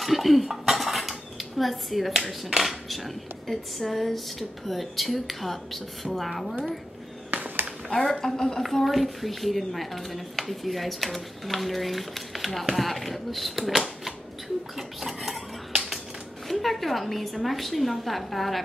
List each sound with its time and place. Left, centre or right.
0.0 s cutlery: centre
0.7 s dishes: centre
2.4 s speech: centre
7.3 s a sound: right
7.9 s a woman's voice: centre
8.8 s speech: centre
13.7 s typewriter: centre
14.8 s speech: centre
16.4 s speech: centre